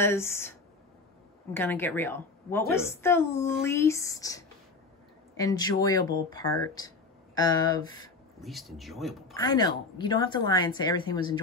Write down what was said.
I'm gonna get real. What was the least enjoyable part of... Least enjoyable part? I know. You don't have to lie and say everything was enjoyable.